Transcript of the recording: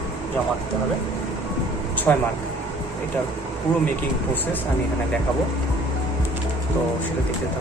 জমা দিতে হবে, 6 মার্ক। এটার পুরো মেকিং প্রসেস আমি এখানে দেখাবো, তো সেটা দেখতে থাকুন।